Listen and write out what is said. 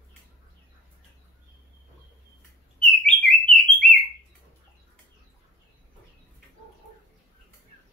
(no speech)